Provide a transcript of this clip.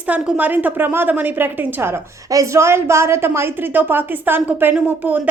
కు మరింత ప్రమాదమని ప్రకటించారు. ఇజ్రాయెల్ భారత మైత్రితో పాకిస్తాన్కు పెనుముప్పు.